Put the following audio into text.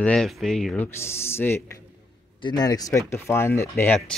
That figure looks sick. Did not expect to find it. They have